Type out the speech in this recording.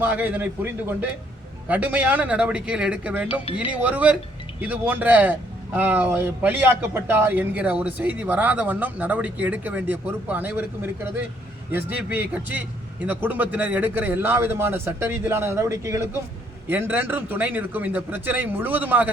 இதனை புரிந்து கொண்டு கடுமையான நடவடிக்கைகள் எடுக்க வேண்டும். இனி ஒருவர் இது போன்ற பலியாக்கப்பட்டார் என்கிற ஒரு செய்தி வராத வண்ணம் நடவடிக்கை எடுக்க வேண்டிய பொறுப்பு அனைவருக்கும் இருக்கிறது. எஸ்டிபிஐ கட்சி இந்த குடும்பத்தினர் எடுக்கிற எல்லா விதமான சட்ட ரீதியிலான நடவடிக்கைகளுக்கும் என்றென்றும் துணை நிற்கும். இந்த பிரச்சனை முழுவதுமாக.